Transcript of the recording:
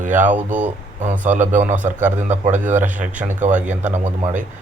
ಯಾವುದು ಸೌಲಭ್ಯವನ್ನು ಸರ್ಕಾರದಿಂದ ಪಡೆದಿದ್ದಾರೆ ಶೈಕ್ಷಣಿಕವಾಗಿ ಅಂತ ನಮೂದು ಮಾಡಿ.